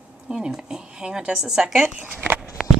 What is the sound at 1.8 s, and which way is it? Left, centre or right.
Speech, right.